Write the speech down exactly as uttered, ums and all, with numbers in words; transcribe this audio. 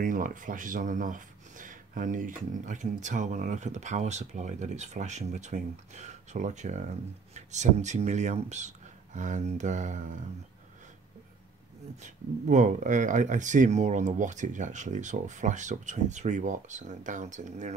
Light flashes on and off, and you can I can tell when I look at the power supply that it's flashing between sort of like um, seventy milliamps and um, well, I, I see it more on the wattage actually. It sort of flashes up between three watts and then down to near.